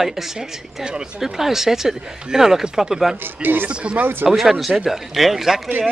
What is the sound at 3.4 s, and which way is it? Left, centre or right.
Speech, right.